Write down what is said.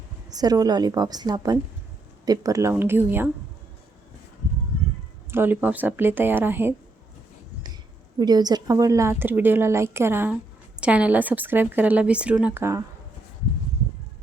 सर्व लॉलीपॉप्सला आपण पेपर लावून घेऊया. लॉलीपॉप्स आपले तयार आहेत. व्हिडिओ जर आवडला तर व्हिडिओला लाईक करा, चॅनलला सबस्क्राईब करायला विसरू नका.